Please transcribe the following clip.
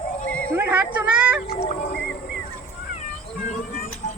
তুমি ঘাটছো না?